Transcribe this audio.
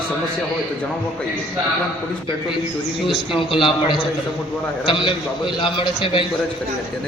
સમસ્યા હોય તો જણાવવા કહ્યું. ઉપરાંત પોલીસ પેટ્રોલિંગ, ચોરીની શું સ્કીમ કો લાભ મળે છે? ઇસમો દ્વારા હેરાનગતિ તમને કોઈ બાબતે લાભ મળે છે બેન? પૂછપરછ કરી હતી અને.